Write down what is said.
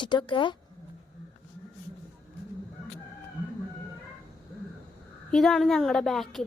ഇതാണ് ഞങ്ങളുടെ ബാക്കിൽ.